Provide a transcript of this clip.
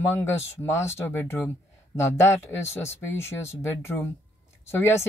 Humongous master bedroom. Now that is a spacious bedroom. So we are